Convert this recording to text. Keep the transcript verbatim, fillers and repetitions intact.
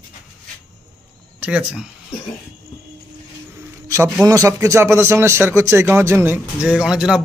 ঠিক আছে। সম্পূর্ণ সব কিছু আপনাদের সামনে শেয়ার করছে এই কারণের জন্যই যে অনেকজন।